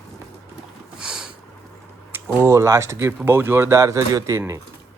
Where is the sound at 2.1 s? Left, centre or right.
Centre.